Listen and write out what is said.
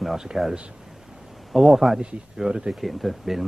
Også kaldes, og hvorfra de sidst hørte det kendte mellem.